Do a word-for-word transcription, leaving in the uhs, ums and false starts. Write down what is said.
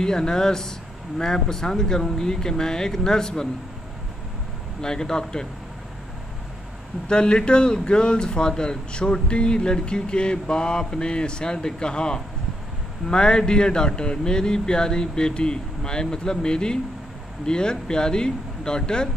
A nurse, मैं पसंद करूँगी कि मैं एक nurse बनूं, like a doctor. The little girl's father, छोटी लड़की के बाप ने, सेड कहा, my dear daughter, मेरी प्यारी बेटी, माय मतलब मेरी, डियर प्यारी, डॉटर।